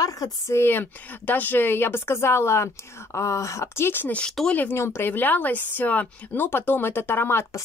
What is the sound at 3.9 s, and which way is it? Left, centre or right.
Speech, left.